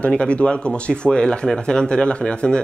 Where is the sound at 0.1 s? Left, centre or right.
Left.